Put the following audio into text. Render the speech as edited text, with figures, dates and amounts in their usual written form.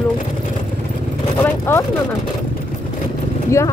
Luôn. Có bán ớt nữa nè. Dưa.